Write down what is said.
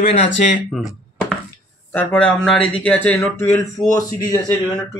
আছে। তারপরে আপনার এদিকে আছে Reno 12 pro series আছে, রেনো।